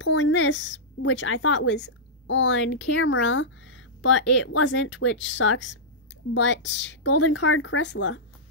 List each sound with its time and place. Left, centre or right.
0.0 s speech: left